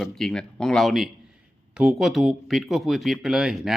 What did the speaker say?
ความจริงนะของเรานี่ ถูกก็ถูกผิดก็คือผิดไปเลยนะ